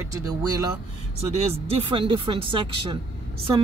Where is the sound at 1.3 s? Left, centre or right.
Right.